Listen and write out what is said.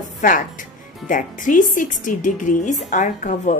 Fact that 360 degrees are covered.